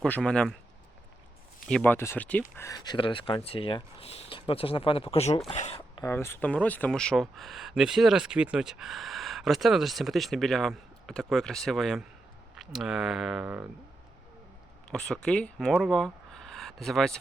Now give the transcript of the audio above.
Також у мене є багато сортів, ще традесканції є. Ну, це ж, напевно, покажу в наступному році, тому що не всі зараз квітнуть. Росте вона дуже симпатично біля такої красивої осоки, морва. Називається.